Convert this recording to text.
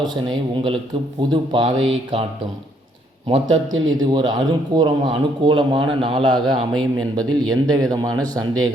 ஆலோசனை உங்களுக்கு புது பாதையை காட்டும். மொத்தத்தில் இது ஒரு அனுகூலமான நாளாக அமையும் என்பதில் எந்த விதமான சந்தேகம்.